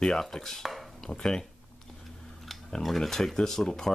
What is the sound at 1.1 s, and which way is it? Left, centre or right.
Speech, centre.